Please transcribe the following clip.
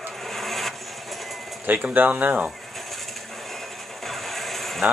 Take him down now.